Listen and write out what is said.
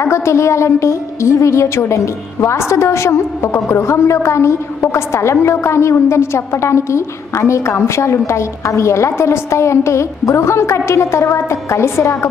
ఎలాగో తెలియాలంటే ఈ వీడియో చూడండి. వాస్తు దోషం ఒక గృహంలో కానీ ఒక స్థలంలో కానీ ఉందని చెప్పడానికి అనేక అంశాలుంటాయి. అవి ఎలా తెలుస్తాయి అంటే, గృహం కట్టిన తరువాత కలిసి రాక.